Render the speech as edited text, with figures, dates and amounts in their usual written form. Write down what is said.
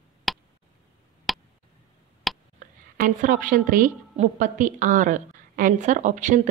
Answer option 3, 36. Answer option.